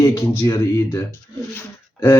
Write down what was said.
İkinci yarı iyiydi.